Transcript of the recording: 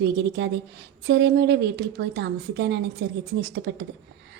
സ്വീകരിക്കാതെ ചെറിയമ്മയുടെ വീട്ടിൽ പോയി താമസിക്കാനാണ് ചെറിയച്ഛന് ഇഷ്ടപ്പെട്ടത്.